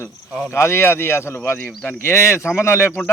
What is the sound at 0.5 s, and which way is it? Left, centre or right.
Speech, left.